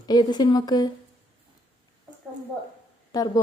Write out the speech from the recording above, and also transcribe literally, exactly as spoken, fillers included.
ഏത് സിനിമക്ക്? ടർബോ.